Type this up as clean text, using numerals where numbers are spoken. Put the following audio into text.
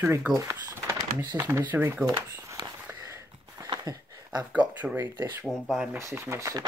Guts. Mrs. Miseryguts. I've got to read this one by Mrs.